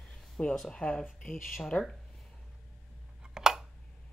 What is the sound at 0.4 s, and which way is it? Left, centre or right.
Speech, centre.